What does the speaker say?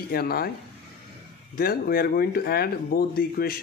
Then we are going to add both the equations.